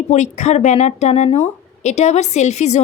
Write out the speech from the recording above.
পরীক্ষার ব্যানার টানানো, এটা আবার সেলফি জোন।